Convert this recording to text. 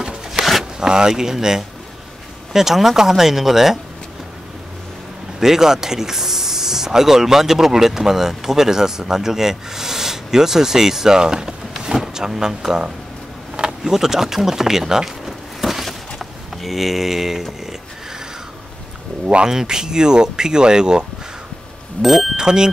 아, 이게 있네. 그냥 장난감 하나 있는 거네. 메가테릭스. 아, 이거 얼마인지 물어볼래 했더만은 도배를 샀어. 나중에 6세 이상 장난감. 이것도 짝퉁 같은 게 있나? 예. 왕 피규어가 아니고 터닝.